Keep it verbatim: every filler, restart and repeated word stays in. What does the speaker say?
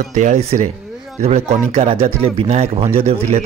ତେୟାଳିଶରେ ଯେତେବେଳେ କନିକା ରାଜା ଥିଲେ, ବିନାୟକ ଭଞ୍ଜଦେବ ଥିଲେ।